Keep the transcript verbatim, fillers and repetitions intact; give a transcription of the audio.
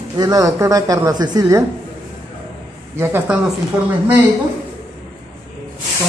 Es la doctora Carla Cecilia. Y acá están los informes médicos.